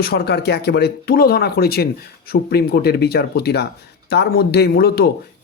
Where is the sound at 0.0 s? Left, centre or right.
Left.